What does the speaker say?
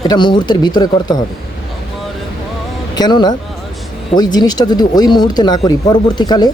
এটা মুহূর্তের ভিতরে করতে হবে, কেননা ওই জিনিসটা যদি ওই মুহূর্তে না করি, পরবর্তীকালে।